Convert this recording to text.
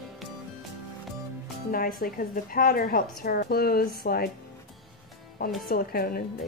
Nicely, because the powder helps her clothes slide on the silicone and they